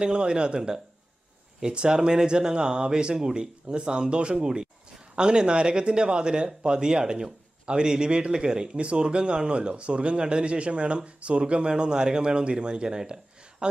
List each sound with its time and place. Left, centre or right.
0.0 s speech: right
8.7 s speech: right